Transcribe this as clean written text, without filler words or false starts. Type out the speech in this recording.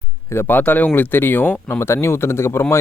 இதை பார்த்தாலே உங்களுக்கு தெரியும், நம்ம தண்ணி ஊற்றுனதுக்கு அப்புறமா.